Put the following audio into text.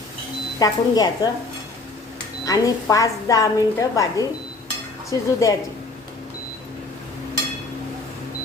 टाकून घ्यायचं आणि 5-10 मिनटं भाजी शिजू द्यायची.